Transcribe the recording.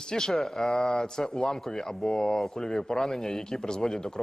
Частіше це уламкові або кульові поранення, які призводять до.